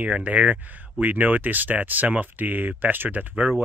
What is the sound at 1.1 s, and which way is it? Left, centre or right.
Speech, right.